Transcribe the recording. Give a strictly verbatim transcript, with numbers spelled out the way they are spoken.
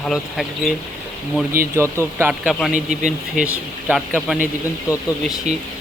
ভালো থাকবে। মুরগির যত টাটকা পানি দিবেন, ফ্রেশ টাটকা পানি দিবেন, তত বেশি।